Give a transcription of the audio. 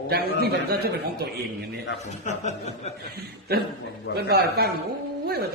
จังมีบัตรประชาชนเป็นของตัวเองอย่างนี้ ครับผมครับ เพิ่นว่าให้ฟังโอ้ย